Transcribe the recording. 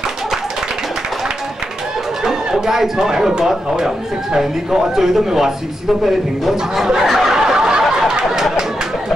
咁我梗係坐埋一個角落頭，又唔識唱啲歌，我最多咪話士多啤梨蘋果橙。